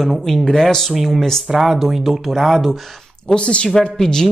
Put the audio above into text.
O ingresso em um mestrado ou em doutorado, ou se estiver pedindo